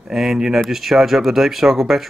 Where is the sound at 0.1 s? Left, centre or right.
Centre.